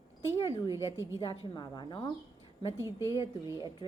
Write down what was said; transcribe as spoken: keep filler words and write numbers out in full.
သိတဲ့လူတွေလည်းသိပြီးသားဖြစ်မှာပါနော်။မသိသေးတဲ့သူတွေအတွက်။